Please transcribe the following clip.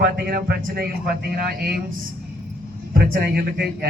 பார்த்தீங்கன்னா பிரச்சனைகள் பார்த்தீங்கன்னா எய்ம்ஸ் பிரச்சனைகளுக்கு.